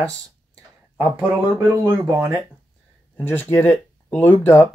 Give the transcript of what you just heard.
I'll put a little bit of lube on it and just get it lubed up.